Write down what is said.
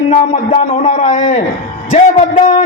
मतदान होणार आहे. जे मतदान.